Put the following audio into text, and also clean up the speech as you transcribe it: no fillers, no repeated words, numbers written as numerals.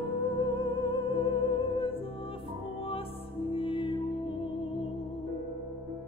Un froid sillon.